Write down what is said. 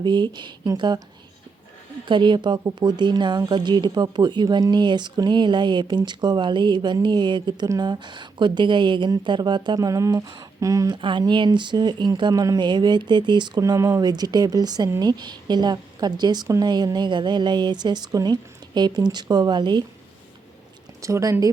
అవి ఇంకా కరివేపాకు, పుదీనా, ఇంకా జీడిపప్పు ఇవన్నీ వేసుకుని ఇలా వేపించుకోవాలి. ఇవన్నీ వేగుతున్న కొద్దిగా వేగిన తర్వాత మనము ఆనియన్స్ ఇంకా మనం ఏవైతే తీసుకున్నామో వెజిటేబుల్స్ అన్నీ ఇలా కట్ చేసుకున్నవి ఉన్నాయి కదా, ఇలా వేసేసుకుని వేపించుకోవాలి. చూడండి.